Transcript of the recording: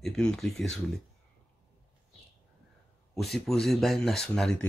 Epi m klike sou li. Ou sipoze bay nasyonalite.